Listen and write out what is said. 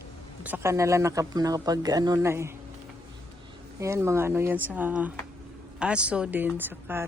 Saka na lang nakapag ano na eh. Ayan, mga ano yan sa aso din, sa cat.